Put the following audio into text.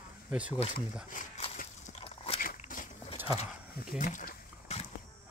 알 수가 있습니다. 자, 이렇게.